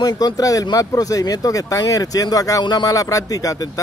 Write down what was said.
En contra del mal procedimiento que están ejerciendo acá, una mala práctica.